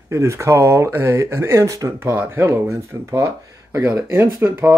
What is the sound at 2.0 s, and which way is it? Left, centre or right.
Speech, right.